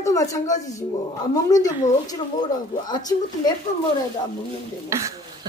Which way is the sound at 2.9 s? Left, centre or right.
Centre.